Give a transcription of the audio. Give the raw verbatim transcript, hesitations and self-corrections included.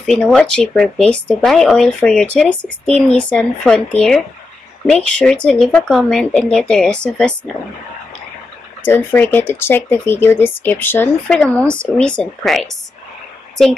If you know a cheaper place to buy oil for your twenty sixteen Nissan Frontier, make sure to leave a comment and let the rest of us know. Don't forget to check the video description for the most recent price. Thank